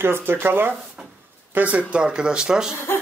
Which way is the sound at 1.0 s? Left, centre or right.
Centre.